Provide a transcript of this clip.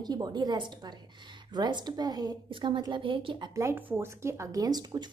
कि body rest पर है। रेस्ट पर है इसका मतलब है कि अप्लाइड फोर्स के अगेंस्ट कुछ।